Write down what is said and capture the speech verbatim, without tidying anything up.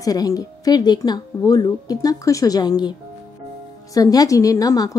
से रहेंगे, फिर देखना वो लोग कितना खुश हो जाएंगे। संध्या जी ने नम आंखों।